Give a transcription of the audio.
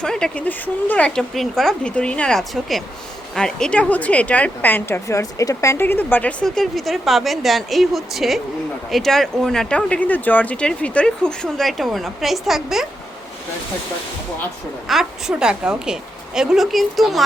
এটা কিন্তু সুন্দর একটা প্রিন্ট করা, ভিতরে ইনার আছে, ওকে। আর এটা হচ্ছে এটার প্যান্টটা ভিউয়ার্স, এটা প্যান্টটা কিন্তু বাটার সিল্কের ভিতরে পাবেন। দেন এই হচ্ছে এটার ওড়নাটা, ওটা কিন্তু জর্জেটের ভিতরে খুব সুন্দর একটা ওড়না। প্রাইস থাকবে 800 টাকা। 800 টাকা, ওকে। এগুলো কিন্তু।